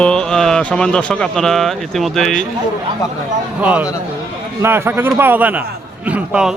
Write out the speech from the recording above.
তো সমান দর্শক, আপনারা ইতিমধ্যেই না সাকরা গরু পাওয়া যায় না, পাওয়া।